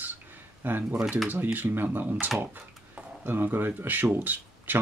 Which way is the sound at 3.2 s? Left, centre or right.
Right.